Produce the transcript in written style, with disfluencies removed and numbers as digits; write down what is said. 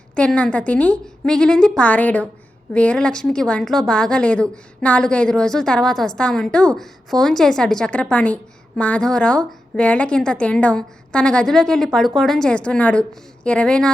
తిన్నంత తిని మిగిలింది పారేయడం. వీరలక్ష్మికి వంట్లో బాగాలేదు, 4-5 రోజుల తర్వాత వస్తామంటూ ఫోన్ చేశాడు చక్రపాణి. మాధవరావు వేళకింత తినడం, తన గదిలోకెళ్ళి పడుకోవడం చేస్తున్నాడు. 24.